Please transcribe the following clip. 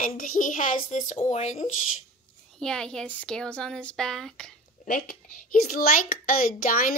And he has this orange. Yeah, he has scales on his back. Like, he's like a dinosaur.